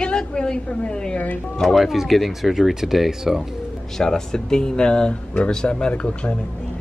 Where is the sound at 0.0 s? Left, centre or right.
Left.